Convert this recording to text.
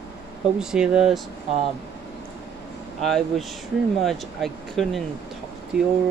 Hope you see this. I was pretty much, I couldn't talk to you.